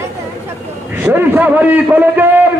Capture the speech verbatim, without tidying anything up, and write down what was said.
সরিষাবাড়ি কলেজের।